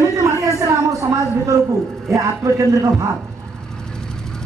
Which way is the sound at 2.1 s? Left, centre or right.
Right.